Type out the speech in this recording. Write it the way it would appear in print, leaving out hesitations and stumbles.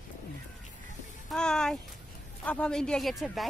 हाय, अब हम India gate से बैक।